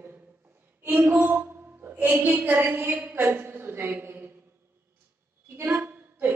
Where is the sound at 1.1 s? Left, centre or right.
Right.